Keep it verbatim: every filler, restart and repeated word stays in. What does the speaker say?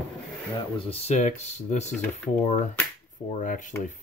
That was a six. This is a four. Four actually.